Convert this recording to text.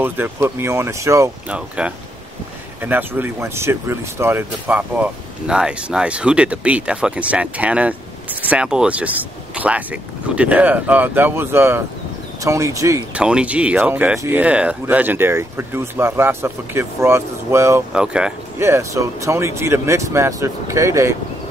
That put me on the show. Oh, okay. And that's really when shit really started to pop off. Nice, nice. Who did the beat? That fucking Santana sample is just classic. Who did that? Yeah, that was Tony G. Tony G, okay. Tony G, yeah, legendary. Produced La Raza for Kid Frost as well. Okay. Yeah, so Tony G, the mix master for K-Day.